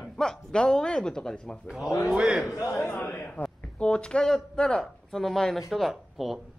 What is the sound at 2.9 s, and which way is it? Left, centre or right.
Speech, left.